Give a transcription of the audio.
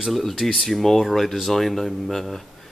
Here's a little DC motor I designed. I'm